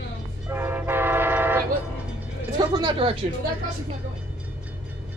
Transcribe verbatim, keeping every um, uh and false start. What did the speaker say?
Wait, what? It's coming from that direction. That crossing's not going.